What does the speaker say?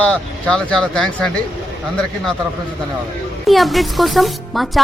చాలా చాలా thanks అండి. అందరికీ నా తరఫు నుంచి ధన్యవాదాలు. అప్డేట్స్ కోసం మా.